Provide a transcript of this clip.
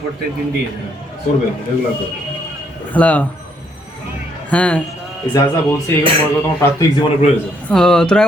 প্রত্যেক দিন দিয়ে দেবেন। করবে, রেগুলার করবে। হ্যালো, হ্যাঁ। এই যা যা বলছি এগুলো মনে করো তোমার প্রাথমিক জীবনে প্রয়োজন। ও তোরা।